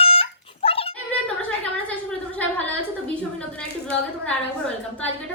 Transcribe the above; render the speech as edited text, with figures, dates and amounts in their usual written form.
Everyone, তোমরা সবাই কেমন আছো? আশা করি তোমরা সবাই ভালো আছো। তো বিশ্বমী নতুন একটি ব্লগে তোমরা আরো একবার welcome. তো আজকে একটা